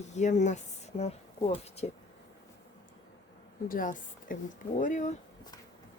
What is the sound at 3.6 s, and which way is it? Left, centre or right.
A woman's voice, left.